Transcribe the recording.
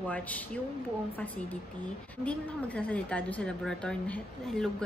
Watch yung buong facility. Hindi man ako magsasalita doon sa laboratory na hello.